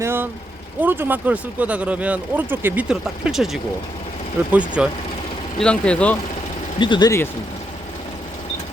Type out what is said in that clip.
오른쪽 마커를 쓸 거다 그러면 오른쪽 게 밑으로 딱 펼쳐지고, 여기 보십시오. 이 상태에서 밑으로 내리겠습니다.